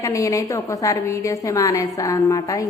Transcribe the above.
నేనైతే ఒక్కోసారి వీడియోసే మానేస్తాను అనమాట.